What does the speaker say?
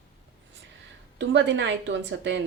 ತುಂಬ ದಿನ ಆಯಿತು ಅನ್ಸುತ್ತೆ.